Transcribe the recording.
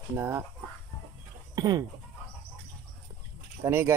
Na. Kani.